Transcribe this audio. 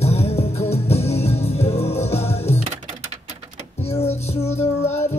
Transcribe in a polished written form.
I'm complete. You're through the right.